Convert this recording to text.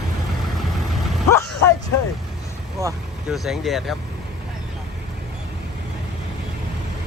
ใช่ ว้าเจอแสงแดดครับ